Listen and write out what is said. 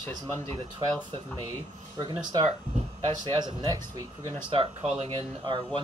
Is Monday the 12th of May. We're going to start, actually as of next week, we're going to start calling in our